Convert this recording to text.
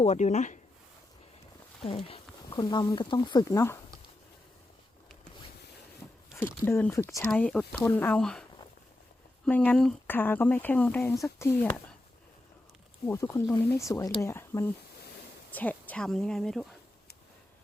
วดอยู่นะ แต่คนเรามันก็ต้องฝึกเนาะ ฝึกเดินฝึกใช้อดทนเอา ไม่งั้นขาก็ไม่แข็งแรงสักทีอ่ะ โอ้โหทุกคนตรงนี้ไม่สวยเลยอ่ะ มันแฉะฉ่ำยังไงไม่รู้